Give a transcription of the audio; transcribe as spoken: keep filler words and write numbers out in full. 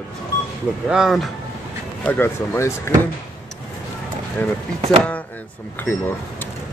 Look around. I got some ice cream and a pizza and some creamer.